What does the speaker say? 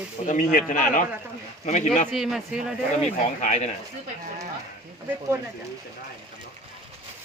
จะมีเห็ดขนาดเนาะมันไม่กินเนาะ FC มาซื้อแล้วเด้อ จะมีของขายขนาด เอาไปปนอ่ะจ้ะ